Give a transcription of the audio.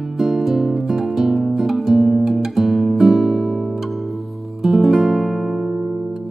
(no speech)